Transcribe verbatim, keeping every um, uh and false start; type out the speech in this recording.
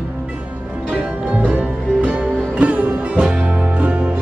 (no speech)